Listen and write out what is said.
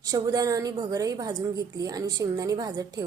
साबुदाणा आणि भगरही भाजून घेतली आणि शेंगदाणे भाजत ठेवले.